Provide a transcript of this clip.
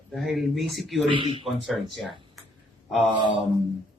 Dahil may security concerns yan.